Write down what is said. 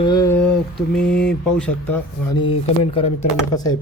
तुम्ही पाहू शकता आणि कमेंट करा मित्रांनो, कसं आहे.